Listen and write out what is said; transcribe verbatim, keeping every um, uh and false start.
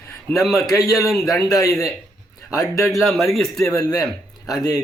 ನಮ್ಮ ಕೈಯಲ್ಲೊಂದು ದಂಡ ಇದೆ, ಅಡ್ಡಡ್ಲ ಮಲಗಿಸ್ತೇವಲ್ವೇ, ಅದೇ.